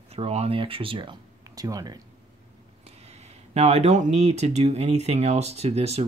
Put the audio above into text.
Throw on the extra 0, 200. Now I don't need to do anything else to this